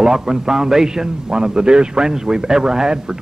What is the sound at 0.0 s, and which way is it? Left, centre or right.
A man's voice, right.